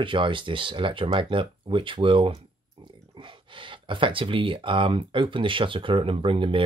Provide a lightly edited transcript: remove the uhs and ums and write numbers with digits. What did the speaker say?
Energize this electromagnet, which will effectively open the shutter curtain and bring the